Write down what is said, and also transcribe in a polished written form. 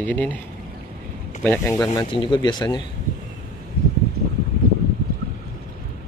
Gini nih, banyak angler mancing juga biasanya.